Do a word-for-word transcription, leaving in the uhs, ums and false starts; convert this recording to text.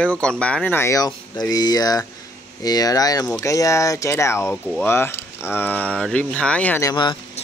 Có còn bán cái này không? Tại vì thì đây là một cái trái đào của uh, Dream Thái ha anh em ha.